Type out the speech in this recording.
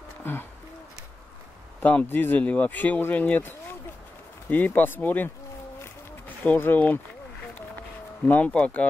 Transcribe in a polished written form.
Там дизеля вообще уже нет. И посмотрим, что же он нам покажет.